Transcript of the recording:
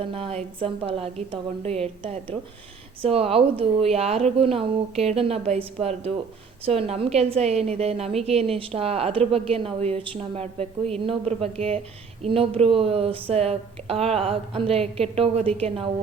Example ಆಗಿ ತಗೊಂಡು ಹೇಳ್ತಾಯಿದ್ರು. ಸೊ ಹೌದು, ಯಾರಿಗೂ ನಾವು ಕೇಡನ್ನು ಬಯಸ್ಬಾರ್ದು. ಸೊ ನಮ್ಮ ಕೆಲಸ ಏನಿದೆ, ನಮಗೇನು ಇಷ್ಟ ಅದ್ರ ಬಗ್ಗೆ ನಾವು ಯೋಚನೆ ಮಾಡಬೇಕು. ಇನ್ನೊಬ್ರ ಬಗ್ಗೆ, ಇನ್ನೊಬ್ಬರು ಅಂದರೆ ಕೆಟ್ಟೋಗೋದಕ್ಕೆ ನಾವು.